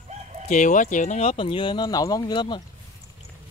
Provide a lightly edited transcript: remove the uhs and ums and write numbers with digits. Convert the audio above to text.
Chiều á, chiều nó ngớp mình như nó nổi móng dữ lắm á.